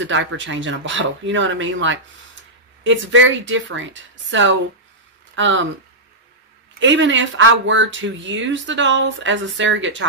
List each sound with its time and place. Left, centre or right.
0.0 s speech: right
6.8 s speech: right